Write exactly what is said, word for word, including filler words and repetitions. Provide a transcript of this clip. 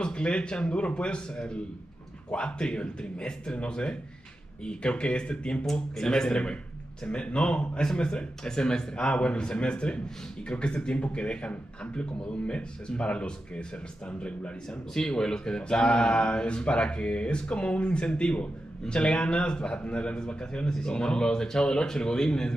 Los que le echan duro, pues, el cuatri o el trimestre, no sé. Y creo que este tiempo que ellos tienen- Semestre, güey. Seme- no, ¿es semestre? Es semestre. Ah, bueno, el semestre. Y creo que este tiempo que dejan amplio, como de un mes, es Ujú. para los que se están regularizando. Sí, güey, los que de O sea, es para que... Es como un incentivo. Échale ganas, vas a tener grandes vacaciones y si no... Como los de Chavo del Ocho, el Godínez.